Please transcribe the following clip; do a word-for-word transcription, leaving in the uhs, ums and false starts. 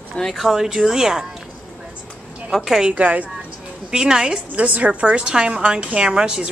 And I call her Juliet. Okay, you guys, be nice. This is her first time on camera. She's